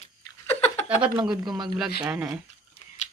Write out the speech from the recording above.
Dapat magud ko mag-vlog ka na eh.